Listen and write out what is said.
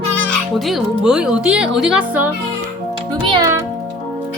어디 갔어? 루비야.